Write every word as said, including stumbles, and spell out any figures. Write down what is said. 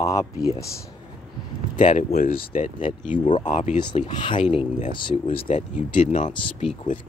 Obvious that it was that, that you were obviously hiding this. It was that you did not speak with